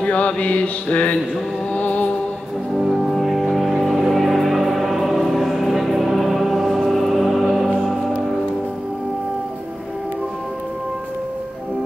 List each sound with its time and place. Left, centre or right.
0.0 s mantra: left
1.7 s music: left
2.8 s music: centre